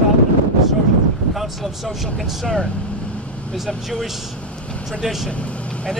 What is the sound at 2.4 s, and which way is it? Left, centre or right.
Speech, left.